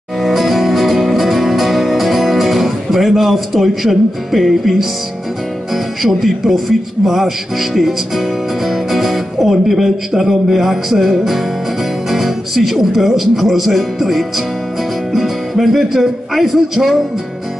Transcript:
Wenn auf deutschen Babys schon die Profitmarge steht und die Welt statt um die Achse sich um Börsenkurse dreht. Wenn mit dem Eiffelturm